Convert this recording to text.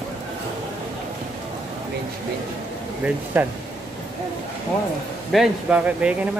Bench, bench. Bench tan. Oh, bench, bakit? Beke naman.